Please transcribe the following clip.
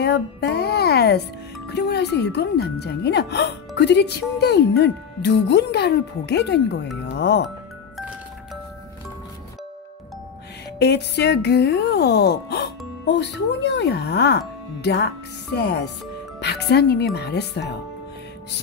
Beds. 그리고 나서 일곱 난장이는 그들이 침대에 있는 누군가를 보게 된 거예요. It's a girl. 소녀야. Doc says. 박사님이 말했어요.